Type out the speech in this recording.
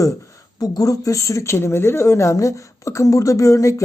Bu grup ve sürü kelimeleri önemli. Bakın burada bir örnek.